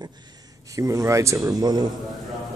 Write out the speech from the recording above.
Human rights over money.